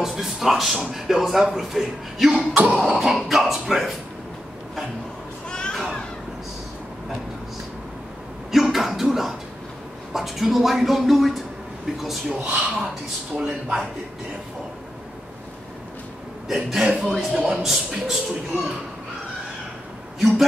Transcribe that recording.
Was destruction, there was everything. You call upon God's breath and calmness enters. You can do that. But do you know why you don't do it? Because your heart is stolen by the devil. The devil is the one who speaks to you. You